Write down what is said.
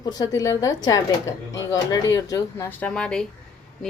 ಪುರ್ಸತ್ತಿಲ್ಲಾರ್ದ ಚಾ ಬೇಕು. ಈಗ ಆಲ್ರೆಡಿ ಇವ್ರು ನಾಷ್ಟ ಮಾಡಿ.